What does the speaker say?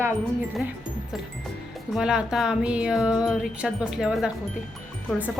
आवरून घेतले. चला, तुम्हाला आता आम्ही रिक्षात बसल्यावर दाखवते थोडंसं.